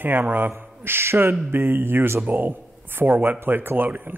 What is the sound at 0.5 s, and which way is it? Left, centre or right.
Speech, right.